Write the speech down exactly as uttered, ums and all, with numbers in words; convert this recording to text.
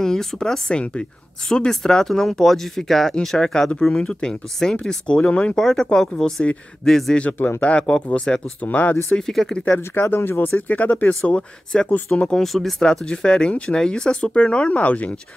Isso para sempre. Substrato não pode ficar encharcado por muito tempo. Sempre escolham, não importa qual que você deseja plantar, qual que você é acostumado, isso aí fica a critério de cada um de vocês, porque cada pessoa se acostuma com um substrato diferente, né? E isso é super normal, gente.